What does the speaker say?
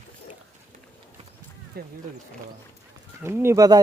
ఉన్ని పదా.